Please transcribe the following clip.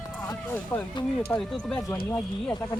કહ્યું તું મેં કહ્યું તું કે બે જોનીમાં જઈએ હતા.